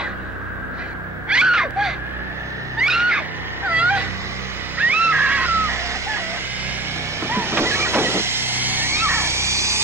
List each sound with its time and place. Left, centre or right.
1.3 s a sound: centre
2.8 s screaming: centre
3.6 s cat: centre
4.7 s music: right
7.2 s vehicle: right